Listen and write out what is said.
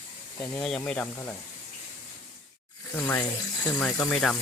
แต่เนื้อยังไม่ดำเท่าไหร่ เครื่องในก็ไม่ดำ